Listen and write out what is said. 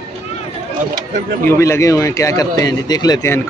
ये भी लगे हुए हैं, क्या करते हैं जी, देख लेते हैं इनको।